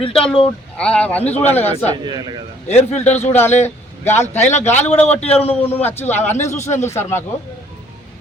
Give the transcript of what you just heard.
ఫిల్టర్లు అన్నీ చూడాలి కదా sir. Air filter చూడాలి, గాలి తైల గాలి కూడా కొట్టియారు. నువ్వు వచ్చి అన్నీ చూసినందుకు సార్ మాకు.